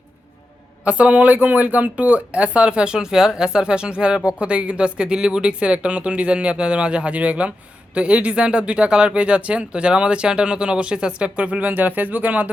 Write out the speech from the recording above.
আসসালামু আলাইকুম, welcome to SR Fashion Fair. SR Fashion ফেয়ারের পক্ষ থেকে কিন্তু আজকে দিল্লি বুটিক্সের একটা নতুন ডিজাইন নিয়ে আপনাদের মাঝে হাজির হয়ে গেলাম। তো এই ডিজাইনটা দুইটা কালার পেয়ে যাচ্ছেন। তো যারা আমাদের চ্যানেলটা নতুন, অবশ্যই সাবস্ক্রাইব করে ফেলবেন। যারা ফেসবুকের মাধ্যমে।